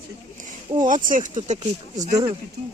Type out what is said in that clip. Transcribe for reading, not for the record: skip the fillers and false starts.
О, а це хто такий здоровий?